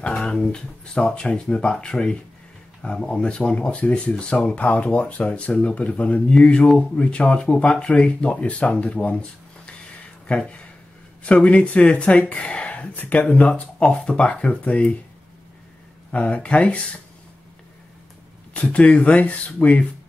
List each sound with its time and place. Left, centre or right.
0.0 s speech: centre
16.1 s speech: left
18.5 s speech: left